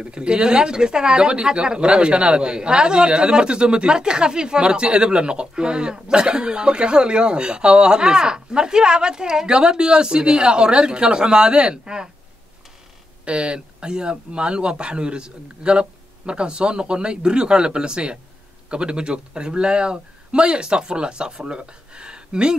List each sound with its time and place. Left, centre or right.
0.0 s speech: right
13.2 s speech: right